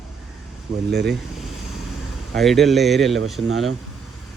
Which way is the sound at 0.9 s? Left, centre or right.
Right.